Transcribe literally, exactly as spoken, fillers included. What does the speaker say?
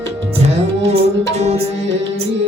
কেমন করে।